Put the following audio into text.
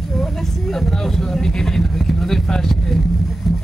Un applauso a Michelina perché non è facile.